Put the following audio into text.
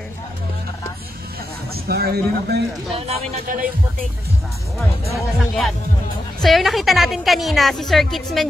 Star 8 in the paint. Namin nadala yung putik. Sasakyan. So yung nakita natin kanina, si Sir Kitsman.